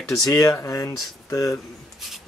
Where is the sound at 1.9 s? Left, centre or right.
Centre.